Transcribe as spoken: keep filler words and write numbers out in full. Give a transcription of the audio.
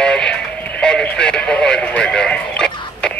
On the stairs behind him right now.